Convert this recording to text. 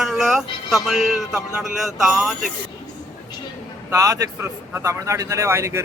തമിഴ്നാട്ടിലെ താജ് എക്സ്പ്രസ്. ആ തമിഴ്നാട് ഇന്നലെ വായിൽ കയറി.